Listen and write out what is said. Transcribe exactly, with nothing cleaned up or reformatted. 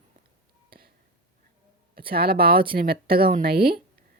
చాలా బాగా వచ్చినాయి, మెత్తగా ఉన్నాయి.